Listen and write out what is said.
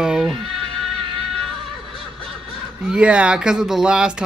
Yeah, because of the last